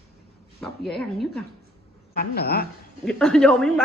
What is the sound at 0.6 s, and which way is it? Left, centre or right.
Speech, centre.